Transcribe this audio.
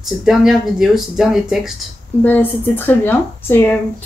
Cette dernière vidéo, ce dernier texte? Ben, c'était très bien. C'est